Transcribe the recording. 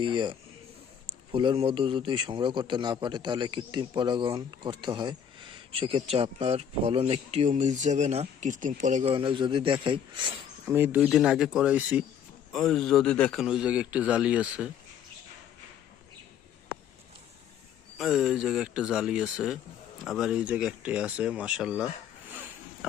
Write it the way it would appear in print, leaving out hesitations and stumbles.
ফুলের মধু যদি সংগ্রহ করতে না পারে তাহলে কৃত্রিম পরাগায়ন করতে হয়। সেক্ষেত্রে আপনার ফলন একটিও মিস যাবে না কৃত্রিম পরাগায়নে। যদি দেখাই, আমি 2 দিন আগে করাইছি, ওই যদি দেখেন ওই জায়গায় একটি জালি আছে, এই জায়গায় একটা জালি আছে, আবার এই জায়গায় একটি আছে, মাশাল্লাহ।